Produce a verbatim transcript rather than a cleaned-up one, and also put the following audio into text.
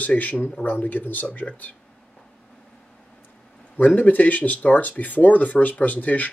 Around a given subject. When an imitation starts before the first presentation